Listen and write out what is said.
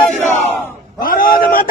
Bharat Mata.